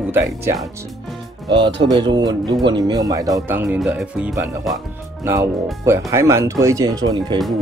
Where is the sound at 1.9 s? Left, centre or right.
Centre.